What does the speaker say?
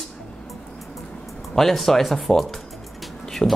Olha só essa foto. Deixa eu dar